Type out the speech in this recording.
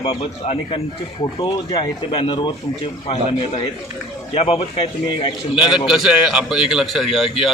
बाबत अनेकांचे फोटो जे आहेत ते बॅनरवर तुमचे पाहायला मिळत आहेत. याबाबत काय तुम्ही ॲक्शन? नाही, आता कसं आहे, आपण एक लक्षात घ्या की.